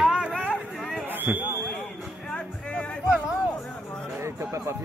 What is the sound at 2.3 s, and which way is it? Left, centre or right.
Music, centre.